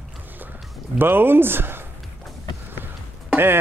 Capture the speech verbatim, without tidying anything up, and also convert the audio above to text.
Bones.